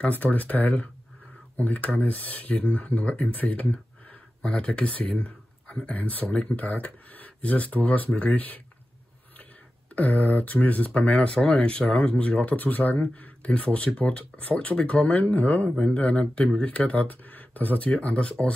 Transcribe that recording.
Ganz tolles Teil und ich kann es jedem nur empfehlen. Man hat ja gesehen, an einem sonnigen Tag ist es durchaus möglich, zumindest bei meiner Sonneneinstrahlung, das muss ich auch dazu sagen, den Fossibot voll zu bekommen, ja, wenn einer die Möglichkeit hat, dass er sie anders